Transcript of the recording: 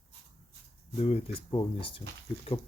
Дивитись повністю під капот.